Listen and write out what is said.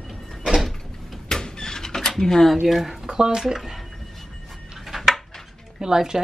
You have your closet, your life jacket.